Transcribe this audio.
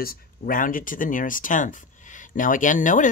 rounded to the nearest tenth. Now again, notice